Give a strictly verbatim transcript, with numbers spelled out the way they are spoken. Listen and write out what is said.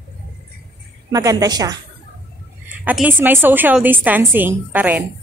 Maganda siya. At least may social distancing pa rin.